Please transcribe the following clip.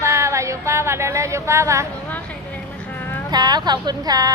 ป้ามาอยู่ป้ามาเร็วๆอยู่ป้ามา สุขภาพแข็งแรงนะครับ ครับขอบคุณค่ะ